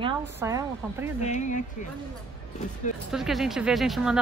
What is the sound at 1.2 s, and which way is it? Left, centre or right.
Speech, left.